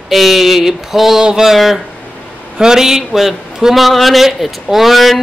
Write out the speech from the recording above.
A pullover hoodie with Puma on it. It's orange.